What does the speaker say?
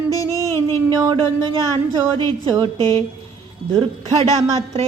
നന്ദിനി നിന്നോടൊന്നു ഞാൻ ചോദിച്ചോട്ടെ, ദുർഘടമത്രേ.